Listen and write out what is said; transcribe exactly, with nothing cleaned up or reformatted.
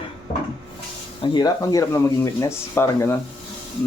Ang hirap, ang hirap na maging witness. Parang gano'n.